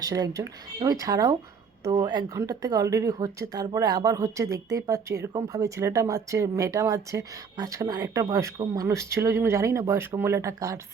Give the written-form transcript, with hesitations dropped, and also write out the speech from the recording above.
একজন। ওই ছাড়াও তো 1 ঘন্টার থেকে অলরেডি হচ্ছে, তারপরে আবার হচ্ছে, দেখতেই পাচ্ছ এরকমভাবে ছেলেটা মারছে, মেয়েটা মারছে, মাঝখানে আরেকটা বয়স্ক মানুষ ছিল, যেন জানি না বয়স্ক মহিলাটা কার।